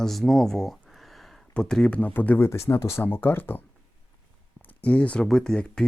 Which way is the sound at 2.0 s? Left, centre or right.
Left.